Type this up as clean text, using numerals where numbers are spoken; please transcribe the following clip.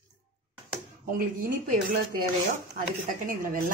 உங்களுக்கு இனிப்பு எவ்வளோ தேவையோ அதுக்கு தக்கன இதில் வெல்லம்.